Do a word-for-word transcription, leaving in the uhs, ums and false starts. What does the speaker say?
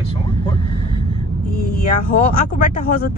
É só uma cor. E a, ro... a coberta rosa.